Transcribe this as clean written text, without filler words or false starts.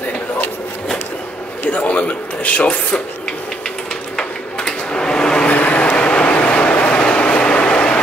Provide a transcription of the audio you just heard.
Genau, wenn wir den schaffen.